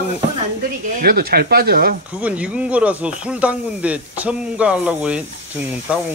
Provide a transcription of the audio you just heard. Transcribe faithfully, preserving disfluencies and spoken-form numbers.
손 안 들이게. 그래도 잘 빠져. 그건 익은 거라서 술 담근데 첨가하려고 지금 따온.